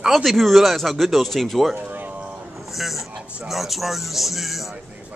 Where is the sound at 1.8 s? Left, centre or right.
Right.